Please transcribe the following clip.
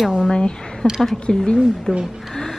Né? Que lindo!